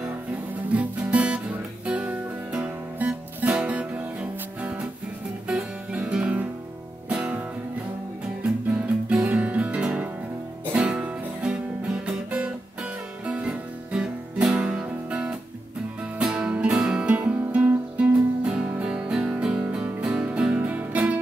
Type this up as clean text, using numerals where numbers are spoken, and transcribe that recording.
(no speech)